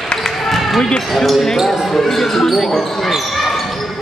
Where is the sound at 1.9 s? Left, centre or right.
Centre.